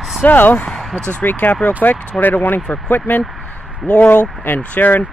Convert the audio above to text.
So, let's just recap real quick. Tornado warning for Quitman, Laurel, and Sharon.